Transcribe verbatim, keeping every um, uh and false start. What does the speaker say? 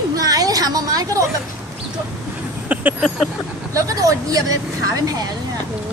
หงายเลยถามมาไม้กระโดดแบบ แล้วกระโดดเหยียบเลยขาเป็นแผลเลยอ่ะ